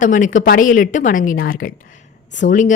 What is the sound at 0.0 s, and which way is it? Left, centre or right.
A woman's voice, left.